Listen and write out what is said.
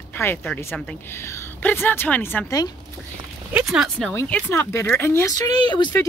Probably 30 something, but it's not 20 something. It's not snowing. It's not bitter. And yesterday it was 50.